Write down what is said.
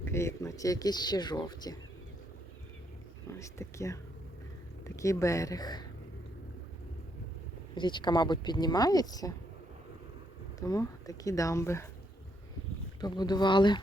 Квітнуть, якісь ще жовті. Ось такий берег. Річка, мабуть, піднімається, тому такі дамби побудували.